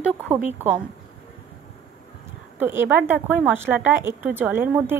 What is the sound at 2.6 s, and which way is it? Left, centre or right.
A woman's voice, centre.